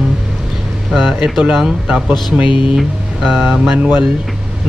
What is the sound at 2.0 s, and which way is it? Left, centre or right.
Speech, right.